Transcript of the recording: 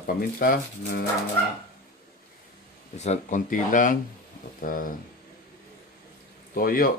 Paminta na isa konti lang. At toyo.